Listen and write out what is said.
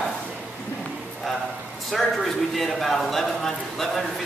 Surgeries, we did about 1,100, 1,150.